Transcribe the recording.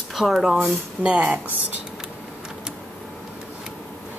Part on next.